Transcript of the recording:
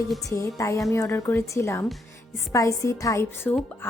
লেগেছে, তাই আমি অর্ডার করেছিলাম spicy Thai soup.